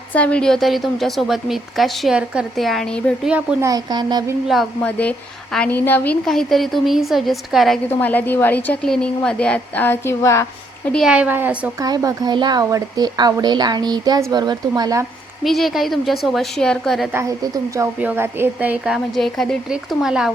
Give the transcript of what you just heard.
आजचा व्हिडिओ तरी तुमच्यासोबत मी इतका शेअर करते आणि भेटूया पुन्हा एका नवीन ब्लॉगमध्ये. आणि नवीन काहीतरी तुम्हीही सजेस्ट करा की तुम्हाला दिवाळीच्या क्लिनिंगमध्ये किंवा DIY असो काय बघायला आवडेल. आणि त्याचबरोबर तुम्हाला मी जे काही तुमच्यासोबत शेअर करत आहे ते तुमच्या उपयोगात येतं आहे का, म्हणजे एखादी ट्रिक तुम्हाला.